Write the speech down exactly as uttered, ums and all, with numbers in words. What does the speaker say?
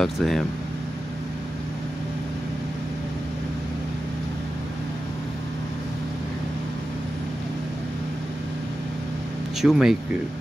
Talk to him. Shoemaker.